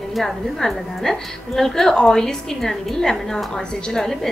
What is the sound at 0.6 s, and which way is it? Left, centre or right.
A woman's voice, centre.